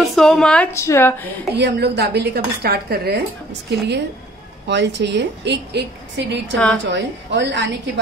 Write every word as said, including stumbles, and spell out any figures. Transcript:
So much. ये हम लोग दाबेली का भी स्टार्ट कर रहे हैं, उसके लिए ऑयल चाहिए, एक एक से डेढ़ चम्मच ऑयल। ऑयल आने के बाद।